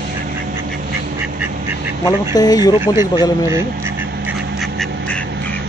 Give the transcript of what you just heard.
मला फक्त हे युरोपमध्येच बघायला मिळाले.